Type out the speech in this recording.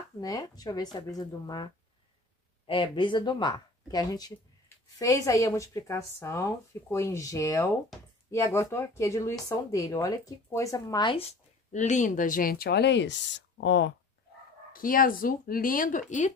Né? Deixa eu ver se é a Brisa do Mar. É, Brisa do Mar. Que a gente fez aí a multiplicação, ficou em gel. E agora tô aqui a diluição dele. Olha que coisa mais linda, gente. Olha isso, ó. Que azul lindo e